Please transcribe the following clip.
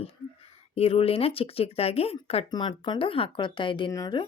ಈರುಳ್ಳಿನ ಚಿಕ್ಕ ಚಿಕ್ಕದಾಗಿ ಕಟ್ ಮಾಡಿಕೊಂಡು ಹಾಕ್ಕೊಳ್ತಾ ಇದ್ದೀನಿ ನೋಡಿರಿ.